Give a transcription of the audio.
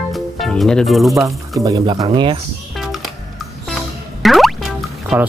Nah, ini ada dua lubang di bagian belakangnya ya. Kalau